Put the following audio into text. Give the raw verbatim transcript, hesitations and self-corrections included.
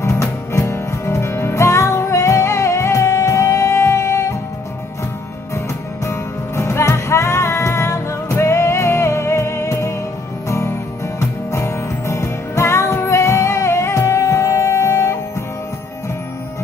Valerie, Valerie, Valerie.